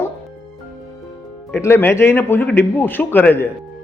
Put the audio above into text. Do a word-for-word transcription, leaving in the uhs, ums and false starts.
એટલે મેં જઈને પૂછ્યું કે ડિબ્બુ, શું કરે છે?